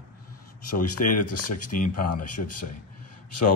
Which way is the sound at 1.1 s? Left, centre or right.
Left.